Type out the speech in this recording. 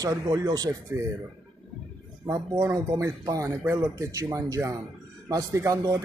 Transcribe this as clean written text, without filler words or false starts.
Orgoglioso e fiero, ma buono come il pane, quello che ci mangiamo, masticando.